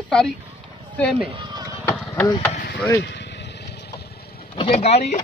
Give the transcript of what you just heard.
सारी सेम है। ये गाड़ी।